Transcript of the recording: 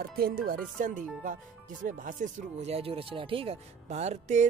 भारतेंदु हरिश्चंद्र ही होगा, जिसमें भाषा शुरू हो जाए जो रचना, ठीक है। भारतेंदु।